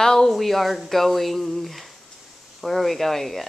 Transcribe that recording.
Now we are going, where are we going?